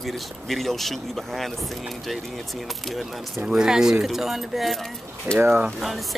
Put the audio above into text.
Video shoot, we behind the scene, JDNT in the field, 97. What it is. Couture in the building. Yeah. On the